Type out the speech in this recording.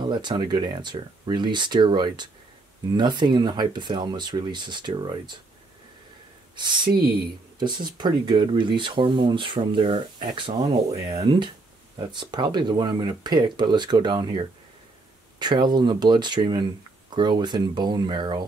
Well, that's not a good answer. Release steroids. Nothing in the hypothalamus releases steroids. C, this is pretty good. Release hormones from their axonal end. That's probably the one I'm going to pick, but let's go down here. Travel in the bloodstream and grow within bone marrow.